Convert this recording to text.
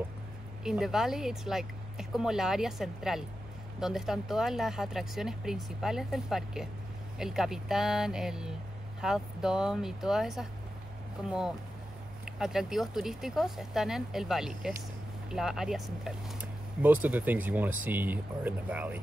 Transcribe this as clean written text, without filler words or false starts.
In the valley, it's like, es como la área central, donde están todas las atracciones principales del parque. El Capitán, el Half Dome y todas esas como atractivos turísticos están en el Valley, que es la área central. Most of the things you want to see are in the valley.